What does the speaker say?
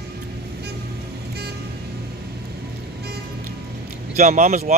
John, Mama's